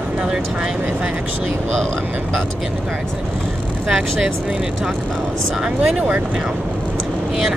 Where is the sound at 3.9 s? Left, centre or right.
Centre.